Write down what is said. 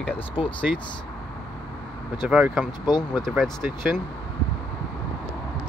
You get the sports seats, which are very comfortable with the red stitching.